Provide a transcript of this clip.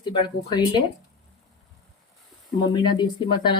બાળકો ખાઈ લે. મમ્મીના દેશી મસાલા.